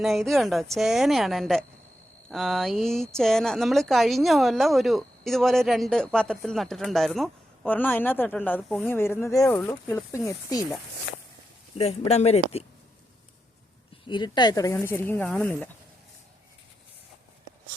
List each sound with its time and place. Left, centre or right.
0.0 s speech: centre
11.8 s speech: left
14.1 s speech: centre